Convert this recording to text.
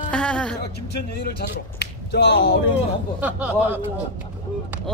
자, 김천 여인을 찾으러. 자, 우리 형님 한번. 아이고.